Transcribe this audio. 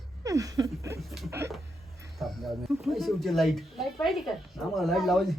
थांब, काय शेवटी लाईट. लाईट पाहिजे का? आम्हाला लाईट लावायची.